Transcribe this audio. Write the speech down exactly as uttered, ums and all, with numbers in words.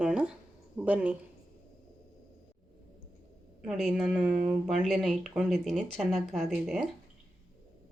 ಬನ್ನಿ. ನೋಡಿ, ನಾನು ಬಾಣಲೆನ ಇಟ್ಕೊಂಡಿದ್ದೀನಿ, ಚೆನ್ನಾಗಿ ಕಾದಿದೆ.